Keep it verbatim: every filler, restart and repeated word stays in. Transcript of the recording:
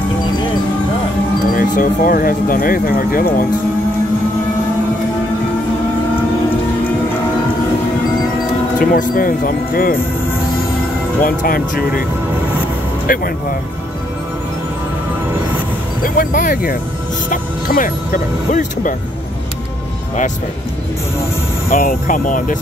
Doing this, not. I mean, so far it hasn't done anything like the other ones. Two more spins, I'm good. One time, Judy. It went by. It went by again. Stop. Come back. Come back. Please come back. Last spin. Oh, come on. This